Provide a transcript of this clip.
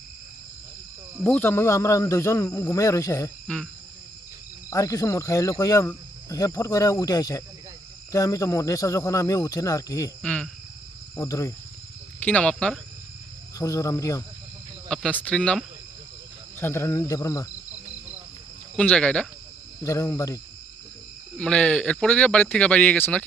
বউ জামাই আমরা দুইজন ঘুমাই রয়েছে। আর কিছু মদ খাইলো কইয়া হে ফট করে উঠে আইছে। তে আমি তো মদ নেশা যখন আমি উঠে না আর কি। ওদরই। কি নাম আপনার? সূর্যরাম রিয়াং। আপনার স্ত্রীর নাম? শান্তারানী দেববর্মা। কোন জায়গা এটা? জারং বাড়ি। মানে এরপরে দিয়ে বাড়ির থেকে বাইরে গেছে নাকি?